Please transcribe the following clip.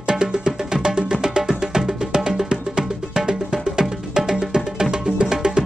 (no speech)